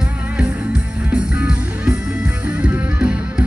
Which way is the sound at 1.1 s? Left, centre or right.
Centre.